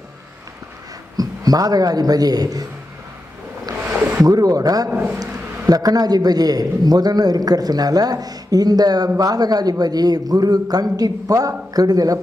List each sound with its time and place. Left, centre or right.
1.1 s a man's voice: right
4.2 s a man's voice: right
4.8 s a man's voice: right
5.7 s a man's voice: right